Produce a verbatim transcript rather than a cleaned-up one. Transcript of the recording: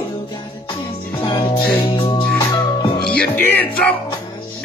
You did something.